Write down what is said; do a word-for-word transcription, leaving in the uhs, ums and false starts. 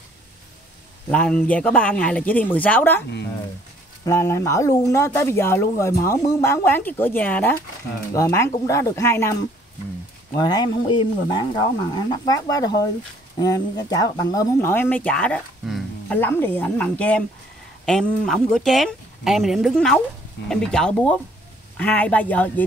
Là về có ba ngày là chỉ thi mười sáu đó. Ừ. Là, là mở luôn đó, tới bây giờ luôn rồi, mở mướn bán quán cái cửa nhà đó. Ừ. Rồi bán cũng đó được hai năm. Ừ. Rồi thấy em không im rồi bán đó mà em mắc vác quá rồi thôi, em trả bằng ôm không nổi em mới trả đó. Ừ. Anh lắm thì ảnh bằng cho em, em ổng rửa chén, em thì em đứng nấu, ừ. Em đi chợ búa hai ba giờ vậy.